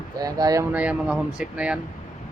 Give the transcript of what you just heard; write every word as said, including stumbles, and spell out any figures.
Kaya-kaya mo na yan mga homesick na yan.